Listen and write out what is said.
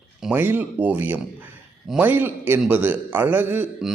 மயில் ஓவியம். மயில் என்பது அழகு.